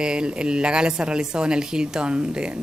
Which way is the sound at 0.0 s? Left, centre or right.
Centre.